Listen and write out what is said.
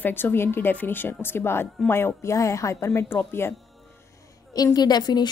Defects of vision की definition, उसके बाद मायोपिया है, हाइपरमेट्रोपिया है, इनकी डेफिनेशन।